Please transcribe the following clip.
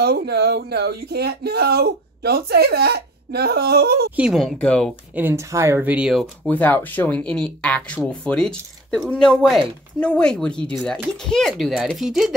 No, no, no, you can't. No, don't say that. No. He won't go an entire video without showing any actual footage. No way. No way would he do that. He can't do that. If he did